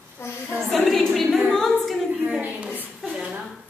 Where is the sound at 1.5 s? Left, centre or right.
Centre.